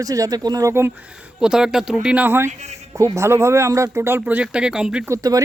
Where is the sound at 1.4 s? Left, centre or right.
Centre.